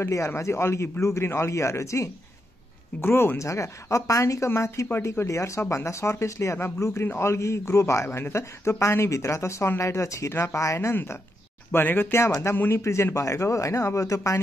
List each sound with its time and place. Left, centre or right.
0.0 s speech: left
3.0 s speech: left
3.3 s speech: left